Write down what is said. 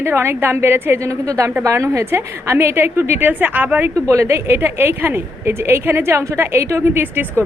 অনেক দাম বেড়েছে, এই জন্য কিন্তু দামটা বাড়ানো হয়েছে। আমি এটা একটু ডিটেলসে আবার একটু বলে দেই। এটা এইখানে, এই যে এইখানে যে অংশটা, এইটাও কিন্তু স্টিচ করবে।